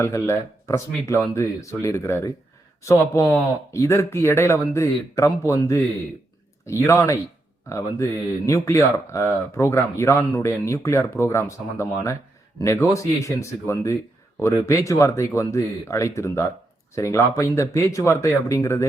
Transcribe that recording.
சேனல்களில் ப்ரெஸ் மீட்ல வந்து சொல்லியிருக்கிறாரு. ஸோ அப்போ இதற்கு இடையில வந்து ட்ரம்ப் வந்து ஈரானை வந்து நியூக்ளியர் ப்ரோக்ராம், ஈரானுடைய நியூக்ளியர் ப்ரோக்ராம் சம்பந்தமான நெகோசியேஷன்ஸுக்கு வந்து ஒரு பேச்சுவார்த்தைக்கு வந்து அழைத்திருந்தார். சரிங்களா? அப்ப இந்த பேச்சுவார்த்தை அப்படிங்கிறது